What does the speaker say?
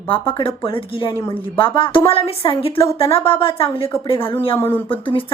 बापाकडे पळत गेली आणि म्हणली, बाबा, तुम्हाला मी सांगितलं होतं ना बाबा, चांगले कपडे घालून या म्हणून, पण तुम्ही.